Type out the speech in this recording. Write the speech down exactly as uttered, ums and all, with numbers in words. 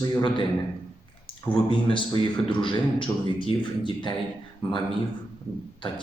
Свої родини, в обійми своїх дружин, чоловіків, дітей, мамів, татів.